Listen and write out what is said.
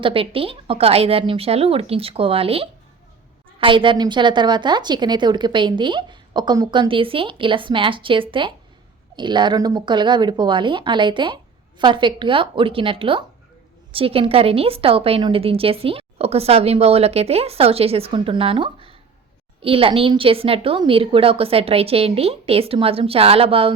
మూత పెట్టి ఒక 5-6 నిమిషాలు ఉడికించుకోవాలి. 5-6 నిమిషాల తర్వాత చికెన్ అయితే ఉడికిపోయింది. ఒక ముక్కను తీసి ఇలా స్మాష్ చేస్తే ఇలా రెండు ముక్కలుగా విడిపోవాలి. అలా అయితే పర్ఫెక్ట్గా ఉడికినట్లు. చికెన్ కర్రీని స్టవ్ పై నుండి దించేసి ఒక సర్వింగ్ బౌల్లోకి అయితే సర్వ్ చేసేసుకుంటున్నాను. ఇలా నేను చేసినట్టు మీరు కూడా ఒకసారి ట్రై చేయండి. టేస్ట్ మాత్రం చాలా బాగుంది.